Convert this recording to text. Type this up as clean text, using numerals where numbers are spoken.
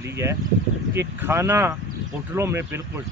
है कि खाना होटलों में बिल्कुल।